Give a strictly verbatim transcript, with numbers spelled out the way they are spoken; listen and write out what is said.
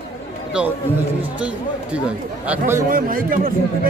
এটা নিশ্চয়ই ঠিক হয়। একবার মাইকে আমরা শুনতে।